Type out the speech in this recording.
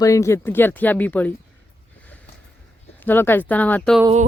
ભરીને ઘેરથી આબી પડી. ચલો ગાઈસ, તાનામાં તો.